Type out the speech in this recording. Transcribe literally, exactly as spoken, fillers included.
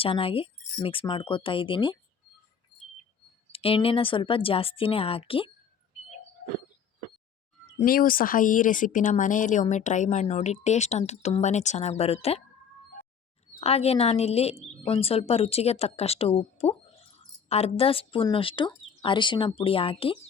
ಚೆನ್ನಾಗಿ ಮಿಕ್ಸ್ ಮಾಡ್ಕೋತಾ ಇದ್ದೀನಿ. ಎಣ್ಣೆನ ಸ್ವಲ್ಪ ಜಾಸ್ತಿನೇ ಹಾಕಿ. ನೀವು ಸಹ ಈ ರೆಸಿಪಿನ ಮನೆಯಲ್ಲಿ ಒಮ್ಮೆ ಟ್ರೈ ಮಾಡಿ ನೋಡಿ, ಟೇಸ್ಟ್ ಅಂತೂ ತುಂಬಾ ಚೆನ್ನಾಗಿ ಬರುತ್ತೆ. ಹಾಗೆ ನಾನಿಲ್ಲಿ ಒಂದು ಸ್ವಲ್ಪ ರುಚಿಗೆ ತಕ್ಕಷ್ಟು ಉಪ್ಪು, ಅರ್ಧ ಸ್ಪೂನಷ್ಟು ಅರಿಶಿಣ ಪುಡಿ ಹಾಕಿ.